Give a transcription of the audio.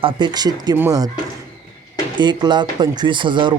अपेक्षित किंमत 1,25,000.